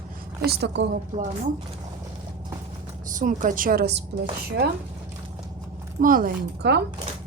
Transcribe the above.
Ось такого плану. Сумка через плече. Маленька.